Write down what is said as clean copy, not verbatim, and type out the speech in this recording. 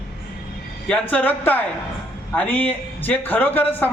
यांचं रक्त आहे आणि जे खरोखरच.